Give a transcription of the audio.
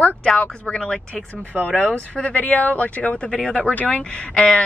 Worked out because we're gonna like take some photos for the video, like to go with the video that we're doing, and